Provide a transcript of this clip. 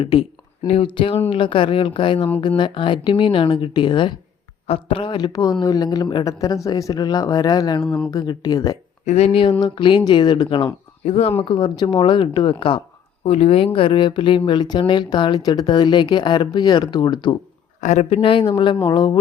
കിട്ടി. ഇനി ഉച്ചയൂണിനുള്ള കറികൾക്കായി നമുക്കിന്ന് ആറ്റുമീനാണ് കിട്ടിയത്. അത്ര വലിപ്പമൊന്നുമില്ലെങ്കിലും ഇടത്തരം സൈസിലുള്ള വരാലാണ് നമുക്ക് കിട്ടിയത്. ഇതിനി ഒന്ന് ക്ലീൻ ചെയ്തെടുക്കണം. ഇത് നമുക്ക് കുറച്ച് മുളകിട്ട് വെക്കാം. ഉലുവയും കറിവേപ്പിലയും വെളിച്ചെണ്ണയിൽ താളിച്ചെടുത്ത് അതിലേക്ക് അരപ്പ് ചേർത്ത് കൊടുത്തു. അരപ്പിനായി നമ്മൾ മുളക്.